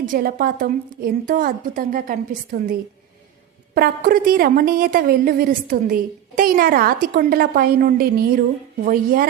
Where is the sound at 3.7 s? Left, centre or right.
Right.